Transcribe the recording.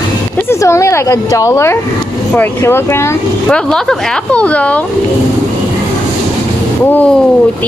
This is only like $1 for a kilogram. We have lots of apples though. Ooh,